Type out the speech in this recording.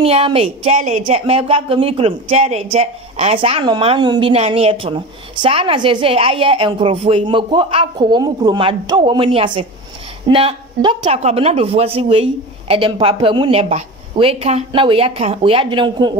Nua me kyɛle kyɛ mɛkɔ akɔ me kurom kyɛle kyɛ. Saa anomaa nnwom bi na ne yɛto no saa na sɛsɛ ayɛ nkurɔfoɔ yi mako akɔ wɔn kurom adɔ wɔn ani ase. Na Dr. Kwabena Duffuor se wei ɛde mpaapaemu na ɛba, wei ka na wei aka, wei adwene nko.